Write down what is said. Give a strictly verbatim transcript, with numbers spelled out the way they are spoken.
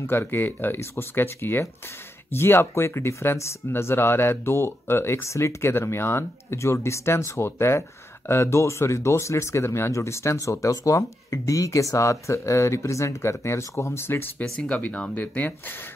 करके इसको स्केच किया है। ये आपको एक डिफरेंस नज़र आ रहा है, दो एक स्लिट के दरमियान जो डिस्टेंस होता है, दो सॉरी दो स्लिट्स के दरमियान जो डिस्टेंस होता है उसको हम डी के साथ रिप्रेजेंट करते हैं और इसको हम स्लिट स्पेसिंग का भी नाम देते हैं।